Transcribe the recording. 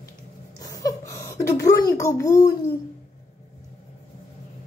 Это брони кабани.